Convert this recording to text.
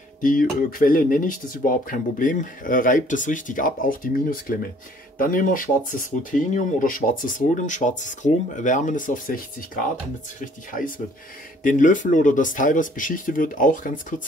Die Quelle nenne ich, das ist überhaupt kein Problem. Reibt das richtig ab, auch die Minusklemme. Dann nehmen wir schwarzes Ruthenium oder schwarzes Rhodium, schwarzes Chrom, erwärmen es auf 60 Grad, damit es richtig heiß wird. Den Löffel oder das Teil, was beschichtet wird, auch ganz kurz.